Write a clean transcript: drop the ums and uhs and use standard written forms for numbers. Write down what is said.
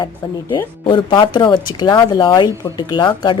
Add பண்ணிவிட்டு ஒரு பாத்திரம் வச்சுக்கலாம். அதில் ஆயில் போட்டுக்கலாம். கடுகு.